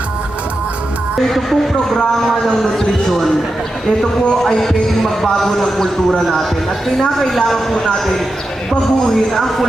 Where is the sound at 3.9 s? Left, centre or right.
Centre.